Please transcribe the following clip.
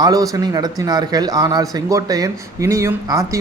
ஆலோசனை நடத்தினார்கள். ஆனால் செங்கோட்டையன் இனியும் அ.தி.